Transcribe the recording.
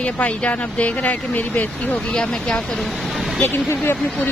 ये भाईजान अब देख रहा है कि मेरी बेइज्जती हो गई है, मैं क्या करूं, लेकिन फिर भी अपनी पूरी।